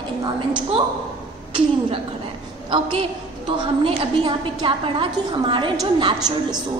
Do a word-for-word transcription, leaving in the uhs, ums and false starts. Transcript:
Environment को clean रख रहे हैं। ओके, तो हमने अभी यहाँ पे क्या पढ़ा कि हमारे जो नेचुरल रिसोर्स।